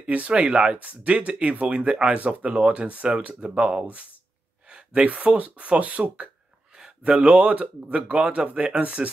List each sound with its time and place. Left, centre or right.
0.0 s speech: right
2.1 s speech: right
2.5 s speech: right
4.6 s a sound: right
5.0 s speech: right